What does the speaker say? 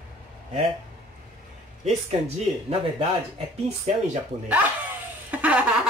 É. Esse kanji, na verdade, é pincel em japonês.